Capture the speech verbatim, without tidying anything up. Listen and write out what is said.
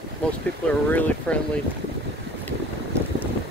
Most people are really friendly.